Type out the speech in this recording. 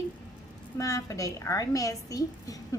Mindful, they are messy.